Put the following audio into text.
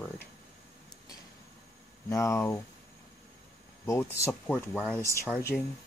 Now, both support wireless charging.